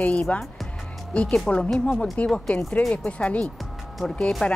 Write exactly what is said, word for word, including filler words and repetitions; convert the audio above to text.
Iba y que por los mismos motivos que entré después salí, porque para